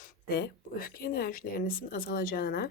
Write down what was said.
De bu öfke enerjilerinizin azalacağına.